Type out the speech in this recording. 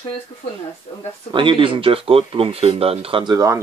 Schönes gefunden hast, um das zu Mal hier diesen Jeff Goldblum-Film da in Transsilvanien.